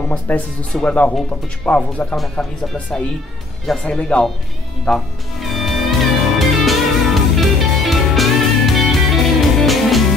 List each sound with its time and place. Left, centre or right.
0.1 s speech: left
3.7 s speech: centre
5.4 s music: centre